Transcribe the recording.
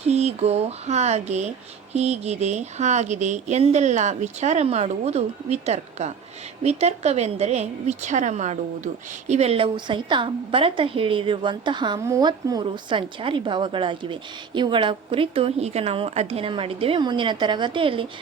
ಹೀಗೋ ಹಾಗೆ, ಹೀಗಿದೆ ಹಾಗಿದೆ ಎಂದೆಲ್ಲ ವಿಚಾರ ಮಾಡುವುದು ವಿತರ್ಕ. ವಿತರ್ಕವೆಂದರೆ ವಿಚಾರ ಮಾಡುವುದು. ಇವೆಲ್ಲವೂ ಸಹಿತ ಭರತ ಹೇಳಿರುವಂತಹ 33 ಸಂಚಾರಿ ಭಾವಗಳಾಗಿವೆ. ಇವುಗಳ ಕುರಿತು ಈಗ ನಾವು ಅಧ್ಯಯನ ಮಾಡಿದ್ದೇವೆ. ಮುಂದಿನ ತರಗತಿಯಲ್ಲಿ.